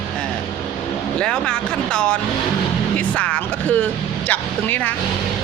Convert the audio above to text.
แล้วมาขั้นตอน ที่ 3 ก็คือจับตรงนี้นะ